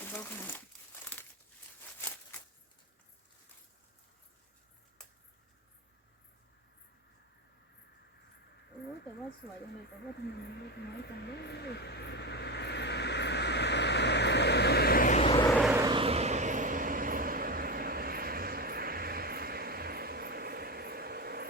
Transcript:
บอกให้ โอ้ แต่ว่าสวยจังเลย แต่ว่าทำไมมันลูกน้อยจังเลย